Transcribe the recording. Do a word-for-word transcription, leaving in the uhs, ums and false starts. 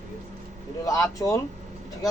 এটা হলো আঁচল, ঠিক।